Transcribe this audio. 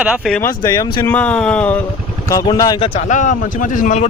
కదా ఫేమస్ దయ్యం సినిమా కాకుండా ఇంకా చాలా మంచి మంచి సినిమాలు కూడా.